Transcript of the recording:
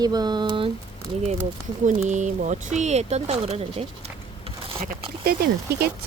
2번 이게 뭐 구근이 뭐 추위에 떤다 그러는데 자기가 필 때 되면 피겠지.